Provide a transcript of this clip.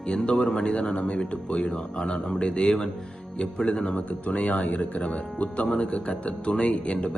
எந்த ஒரு மனிதனும் நம்மை விட்டு போயிடுவான். ஆனால் நம்முடைய தேவன் எப்பொழுது நமக்கு துணையாக இருக்கிறவர். உத்தமனுக்கு கர்த்தர் துணை என்று.